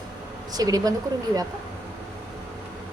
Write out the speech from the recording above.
शेगडी बंद करून घेऊया आपण.